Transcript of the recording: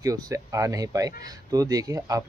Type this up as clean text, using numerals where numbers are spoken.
कि उससे आ नहीं पाए। तो देखिए आप।